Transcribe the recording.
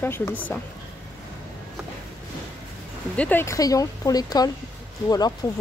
Super joli ça. Détail crayon pour l'école ou alors pour